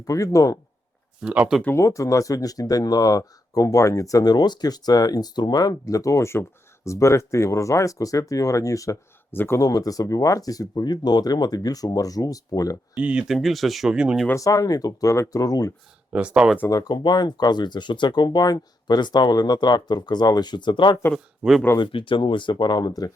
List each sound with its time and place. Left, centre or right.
0.0 s speech: left
1.2 s speech: centre
1.7 s speech: left
9.3 s speech: left
9.6 s speech: left
13.0 s speech: centre
13.2 s speech: centre
13.9 s speech: centre
14.3 s speech: left
16.1 s speech: centre
16.6 s speech: left
21.4 s speech: centre
21.8 s speech: left